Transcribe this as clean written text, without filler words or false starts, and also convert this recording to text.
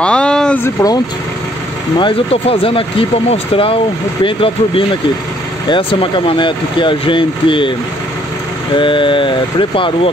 Quase pronto, mas eu tô fazendo aqui para mostrar o pente da turbina aqui. Essa é uma caminhonete que a gente preparou.